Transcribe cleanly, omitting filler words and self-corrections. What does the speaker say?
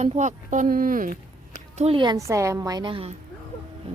พวกต้น ทุเรียนแซมไว้นะคะ